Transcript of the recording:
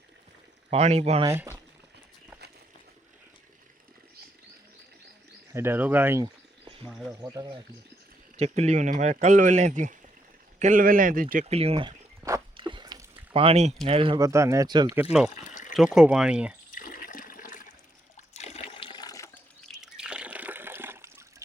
પાણી પણ આય. હેડા રોગા અહીં ચકલીઓ ને મારે કલ વેલે થયું, કલ વેલે થયું ચકલીઓ ને. પાણી ને સકો તા નેચરલ કેટલો ચોખ્ખો પાણી હે.